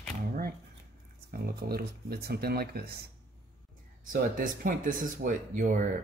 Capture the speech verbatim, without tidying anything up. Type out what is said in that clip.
All right, it's gonna look a little bit something like this. So at this point, this is what your